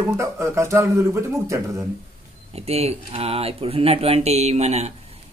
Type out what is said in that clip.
లేకుండా కష్టాలను తొలగిపోతే ముక్తి అంటారు దాన్ని. అయితే ఇప్పుడు ఉన్నటువంటి మన